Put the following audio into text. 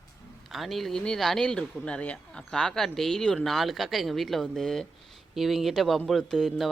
அணில் அணில் இருக்கும் நிறையா. காக்கா டெய்லி ஒரு 4 காக்கா எங்கள் வீட்டில் வந்து இவங்ககிட்ட வம்பிழுத்து இன்ன.